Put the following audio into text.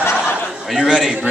Are you ready?